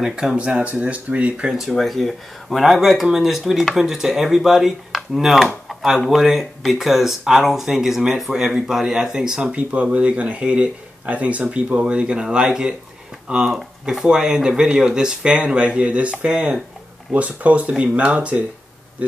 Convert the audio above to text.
When it comes down to this 3D printer right here, when I recommend this 3D printer to everybody, no, I wouldn't, because I don't think it's meant for everybody. I think some people are really going to hate it. I think some people are really going to like it. Before I end the video, this fan right here, this fan was supposed to be mounted.